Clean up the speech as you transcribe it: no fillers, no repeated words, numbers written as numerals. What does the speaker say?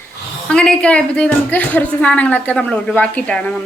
അങ്ങനെയൊക്കെ ആയപ്പോഴത്തേക്ക് നമുക്ക് കുറച്ച് സാധനങ്ങളൊക്കെ നമ്മൾ ഒഴിവാക്കിയിട്ടാണ്.